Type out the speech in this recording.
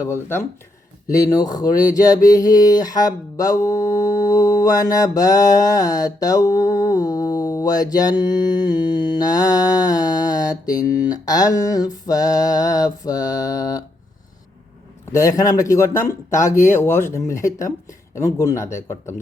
বলতাম লিনুখরিজা বিহি হাব্বাও ওয়া নাবাতাও ওয়া জান্নাতিন আলফাফা। তো এখানে আমরা কি করতাম, তা গিয়ে ওয়াও সাথে মিলাইতাম এবং গুণ আদায় করতাম।